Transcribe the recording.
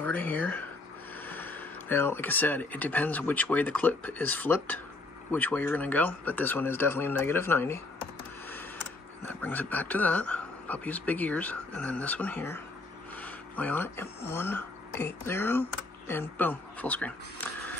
Over to here. Now, like I said, it depends which way the clip is flipped, which way you're going to go, but this one is definitely a negative 90. And that brings it back to that. Puppy's big ears, and then this one here. Am I on it? Yep, 180, and boom, full screen.